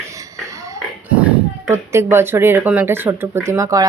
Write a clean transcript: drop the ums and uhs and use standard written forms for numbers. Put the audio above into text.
প্রত্যেক বছরে এরকম একটা ছোট্ট প্রতিমা করা।